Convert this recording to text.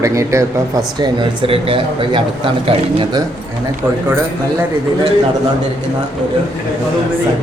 തുടങ്ങിയിട്ട് ഇപ്പോൾ first anniversary ഒക്കെ ഇപ്പോൾ ഈ അടുത്താണ് കഴിഞ്ഞത്. അങ്ങനെ കോഴിക്കോട് നല്ല രീതിയിൽ നടന്നുകൊണ്ടിരിക്കുന്ന ഒരു.